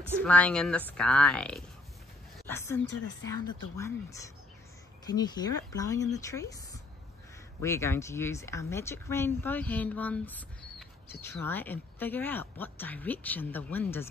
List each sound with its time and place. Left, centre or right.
0.2 s a woman's voice: centre
2.9 s speech: left
3.4 s speech: centre